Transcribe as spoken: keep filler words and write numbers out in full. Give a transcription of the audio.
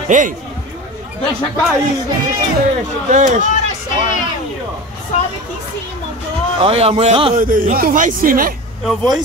Ei! Deixa cair, deixa, deixa, deixa. Bora, Shell. Sobe aqui em cima, bora. Olha a mulher ah, doida aí. E tu vai em cima, é? Eu vou em